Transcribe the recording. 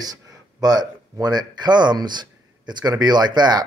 But when it comes, it's going to be like that.